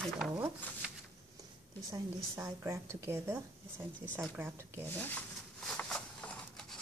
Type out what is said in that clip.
It over. This side and this side grab together. This side and this side grab together.